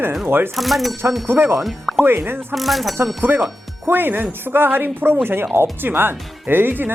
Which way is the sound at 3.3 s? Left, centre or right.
Right.